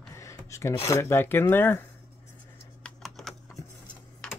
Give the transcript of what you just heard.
Just going to put it back in there.